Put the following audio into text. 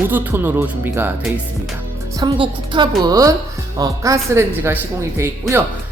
우드톤으로 준비가 되어 있습니다. 3구 쿡탑은 가스렌지가 시공이 되어 있고요.